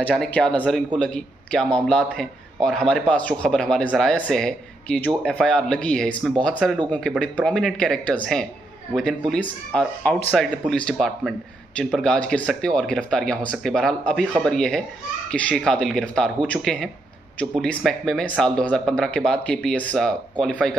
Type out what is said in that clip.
न जाने क्या नज़र इनको लगी, क्या मामलात हैं। और हमारे पास जो खबर हमारे ज़राए से है कि जो FIR लगी है इसमें बहुत सारे लोगों के बड़े प्रोमिनेंट कैरेक्टर्स हैं with in police और outside the police department, जिन पर गाज गिर सकते और गिरफ्तारियां हो सकती हैं। बहरहाल अभी खबर यह है कि शेख आदिल गिरफ्तार हो चुके हैं, जो पुलिस महकमे में साल 2015 के बाद KPS qualify.